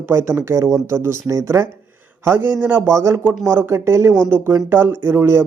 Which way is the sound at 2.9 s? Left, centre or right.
Right.